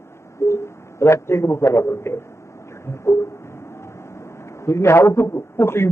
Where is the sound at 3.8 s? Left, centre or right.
Left.